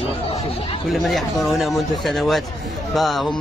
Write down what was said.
كل من يحضر هنا منذ سنوات فهم.